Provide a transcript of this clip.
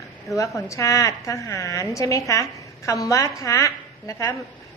รั้วของชาติทหารใช่ไหมคะคำว่าทะนะคะ